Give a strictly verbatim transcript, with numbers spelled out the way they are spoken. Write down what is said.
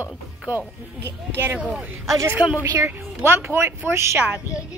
Go, get, get a goal. I'll just come over here. One point for Xavi.